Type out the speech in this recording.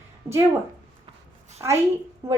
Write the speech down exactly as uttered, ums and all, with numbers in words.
जेव्हा आई.